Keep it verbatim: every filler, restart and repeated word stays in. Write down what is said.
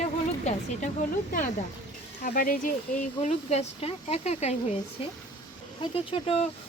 এটা হলুদ গাছ, এটা হলুদ আদা। আবার এই যে এই হলুদ গাছটা একা একাই হয়েছে, হয়তো ছোট।